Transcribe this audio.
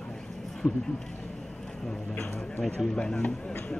ไม่ได้ครับไม่ทิ้งแบงค์